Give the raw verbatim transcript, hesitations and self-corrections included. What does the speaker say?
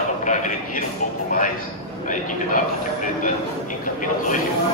Para agredir um pouco mais a equipe da Ponte Preta em Campinas hoje?